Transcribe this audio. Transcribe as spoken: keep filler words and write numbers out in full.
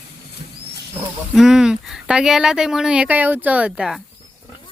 हम्म ता गेला ते म्हणून एका येऊचा होता.